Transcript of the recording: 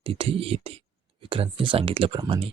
तिथे येते. विक्रांतने सांगितल्याप्रमाणे.